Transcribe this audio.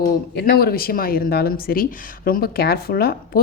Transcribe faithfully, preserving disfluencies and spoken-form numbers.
என்ன ஒரு விஷயமா இருந்தாலும் சரி, ரொம்ப கேர்ஃபுல்லாக.